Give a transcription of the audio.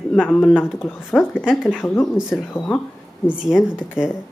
ما عمرنا هذوك الحفرات، الآن كنحاولوا نسرحوها مزيان هذاك.